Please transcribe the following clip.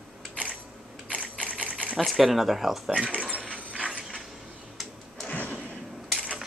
Let's get another health thing.